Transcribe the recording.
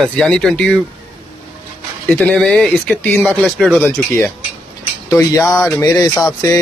यानी 20 इतने में इसके 3 बार क्लच प्लेट बदल चुकी है। तो यार मेरे हिसाब से।